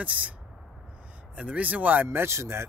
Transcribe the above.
And the reason why I mentioned that